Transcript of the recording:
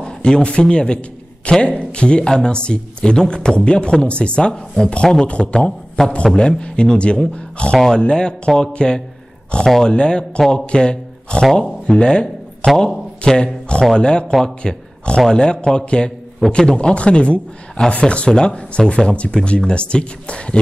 Et on finit avec K qui est aminci. Et donc, pour bien prononcer ça, on prend notre temps, pas de problème, et nous dirons khalaqaka, khalaqaka, khalaqaka, khalaqak, khalaqaka. Ok, donc entraînez-vous à faire cela, ça va vous faire un petit peu de gymnastique. Et